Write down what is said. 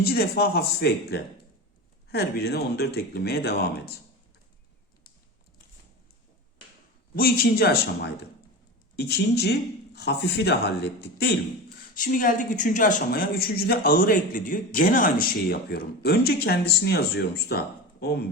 İkinci defa hafife ekle. Her birine 14 eklemeye devam et. Bu ikinci aşamaydı. İkinci hafifi de hallettik değil mi? Şimdi geldik üçüncü aşamaya. Üçüncü de ağır ekle diyor. Gene aynı şeyi yapıyorum. Önce kendisini yazıyorum usta.